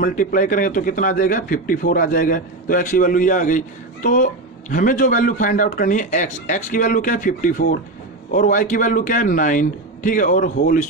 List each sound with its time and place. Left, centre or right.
0.0 s a man's voice: left